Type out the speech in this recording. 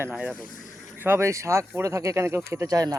না। এরকম সব এই শাক পড়ে থাকে এখানে, কেউ খেতে চায় না।